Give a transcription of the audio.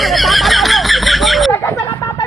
Natatayo.